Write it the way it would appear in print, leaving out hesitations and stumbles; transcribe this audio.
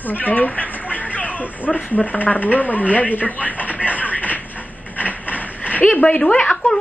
Oke. Gue harus bertengkar dulu sama dia gitu. Ih, by the way, aku